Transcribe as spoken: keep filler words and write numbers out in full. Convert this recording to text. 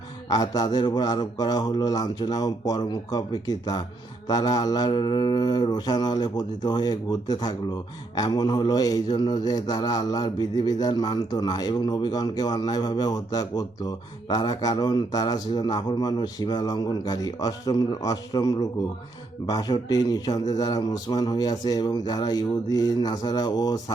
আর তাদের উপর আরোপ করা হলো লাঞ্ছনা ও পরমুখাপেক্ষিতা। তারা আল্লাহর রোষানলে পতিত হয়ে ঘুরতে থাকলো। এমন হলো এই জন্য যে তারা আল্লাহর বিধিবিধান মানত না এবং নবীগণকে অন্যায়ভাবে হত্যা করত তারা, কারণ তারা ছিল নাফরমান ও সীমা লঙ্ঘনকারী। অষ্টম অষ্টম রুকু। বাষট্টি। নিঃসন্দেহে যারা মুসলমান হইয়াছে এবং যারা ইহুদি, নাসারা ও।